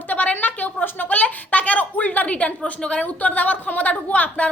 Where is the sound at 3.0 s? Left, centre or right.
Left.